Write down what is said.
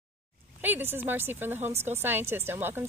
Hey, this is Marcy from the Homeschool Scientist, and welcome